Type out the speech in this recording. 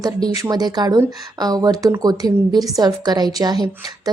तर डिशमध्ये काढून वरतून कोथिंबीर सर्व करायची आहे. तर.